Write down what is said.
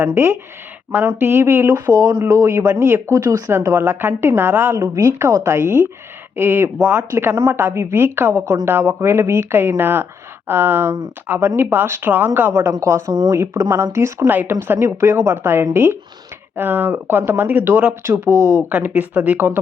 అండి. మనం టీవీలు, ఫోన్లు ఇవన్నీ ఎక్కువ చూసినందువల్ల కంటి నరాలు వీక్ అవుతాయి. ఈ వాటికన్నమాట అవి వీక్ అవ్వకుండా, ఒకవేళ వీక్ అయినా అవన్నీ బాగా స్ట్రాంగ్ అవ్వడం కోసము ఇప్పుడు మనం తీసుకున్న ఐటమ్స్ అన్నీ ఉపయోగపడతాయండి. కొంతమందికి దూరపు చూపు కనిపిస్తుంది.